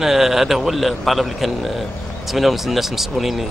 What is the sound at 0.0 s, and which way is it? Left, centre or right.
Speech, centre.